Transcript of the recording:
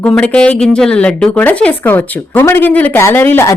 గుమ్మడికాయ గింజల లడ్డు కూడా చేసుకోవచ్చు. గుమ్మడి గింజల క్యాలరీలు.